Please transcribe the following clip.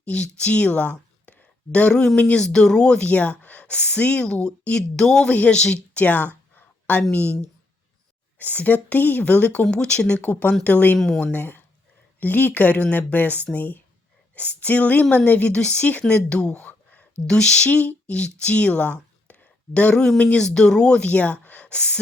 й тіла. Даруй мені здоров'я, силу і довге життя. Амінь. Святий великомученику Пантелеймоне, лікарю небесний, зціли мене від усіх недуг, душі й тіла. Даруй мені здоров'я,